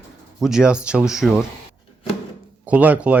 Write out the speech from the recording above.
Bu cihaz çalışıyor. Kolay kolay.